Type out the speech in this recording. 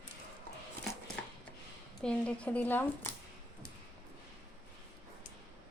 Pen রেখে দিলাম।